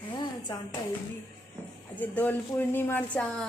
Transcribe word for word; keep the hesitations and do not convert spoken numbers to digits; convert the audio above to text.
হ্যাঁ, চাঁদটা হেভি। আজকে দোল পূর্ণিমার চাঁদ।